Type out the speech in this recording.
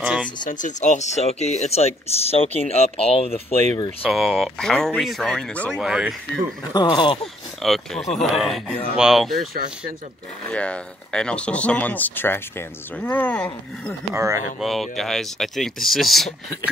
Since it's all soaky, it's like soaking up all of the flavors. Oh, how are we throwing this away? Oh. Okay. Well, there's trash cans up there. Yeah, and also someone's trash cans is right there. All right, well, guys, I think this is.